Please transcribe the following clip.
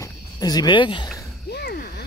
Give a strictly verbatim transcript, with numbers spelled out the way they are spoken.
Is he big? Yeah.